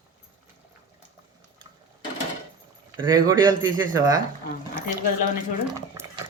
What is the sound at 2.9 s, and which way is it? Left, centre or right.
Speech, centre.